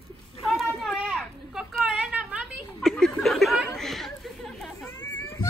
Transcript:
Hold on your hair. Koko ena, mami.